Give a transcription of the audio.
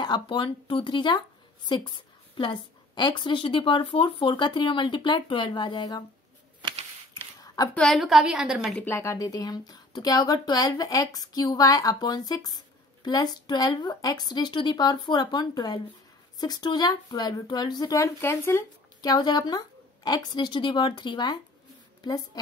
Upon 2 3 जा 6 plus x raise to the power 4, 4 का 3 में मल्टीप्लाई 12 आ जाएगा। अब 12 का भी अंदर मल्टीप्लाई कर देते हैं तो क्या होगा 12x cube y upon 6 plus 12x raise to the power 4 upon 12, 6 2 जा 12, 12 से 12 कैंसिल, क्या हो जाएगा अपना x raise to the power 3y plus।